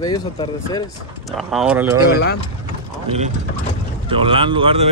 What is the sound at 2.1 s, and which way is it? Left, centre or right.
Speech, left.